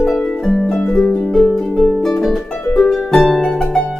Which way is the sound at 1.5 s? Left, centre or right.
Centre.